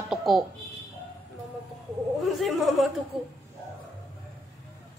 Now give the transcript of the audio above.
Tuko. Mama tuko. Unsay mama tuko?